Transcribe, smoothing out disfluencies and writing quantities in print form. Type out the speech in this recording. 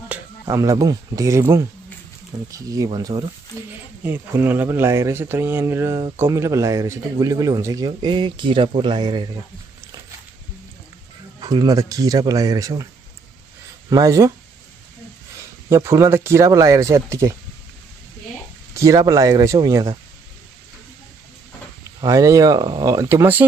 आम्लाबुङ, धिरेबुङ अनि के के भन्छ अरू। ए फुल्नलाई पनि लागेको रहेछ, तर यहाँनिर कमिला पो लागेको रहेछ त, गुलियो गुलियो हुन्छ कि हो। ए किरा पो लागेको रहेछ फुलमा त, किरा पो लागेको रहेछ हौ माइजू। यहाँ फुलमा त किरा पो लागेको रहेछ, यत्तिकै किरा पो लागेको रहेछ हौ यहाँ त। होइन यो त्यो मसिनो।